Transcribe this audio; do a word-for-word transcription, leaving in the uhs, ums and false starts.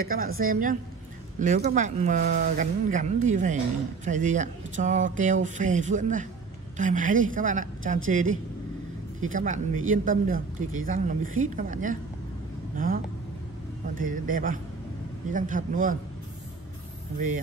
Các bạn xem nhé. Nếu các bạn mà gắn gắn thì phải phải gì ạ? Cho keo phè vưỡn ra thoải mái đi các bạn ạ, tràn trề đi thì các bạn mới yên tâm được, thì cái răng nó mới khít các bạn nhé. Đó, bạn thấy đẹp không? Cái răng thật luôn. Về.